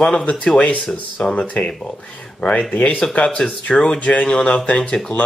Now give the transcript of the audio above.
One of the two aces on the table, right? The Ace of Cups is true, genuine, authentic love.